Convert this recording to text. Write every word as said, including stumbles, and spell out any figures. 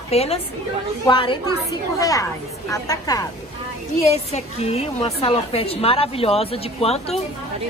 Apenas quarenta e cinco reais, atacado. E esse aqui, uma salopete maravilhosa, de quanto?